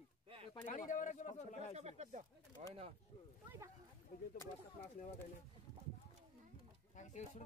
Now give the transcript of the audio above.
পানি দেওয়ার একজন আছে। হয় না। ওই যে তো বর্ষাত মাছ নেওয়া যায় না।